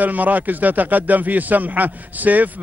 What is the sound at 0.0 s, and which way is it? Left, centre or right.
A man's voice, right.